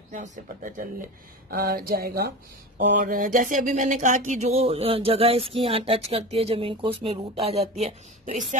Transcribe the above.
हैं, उससे पता चल जाएगा। और जैसे अभी मैंने कहा कि जो जगह इसकी यहाँ टच करती है जमीन को, उसमें रूट आ जाती है, तो इससे।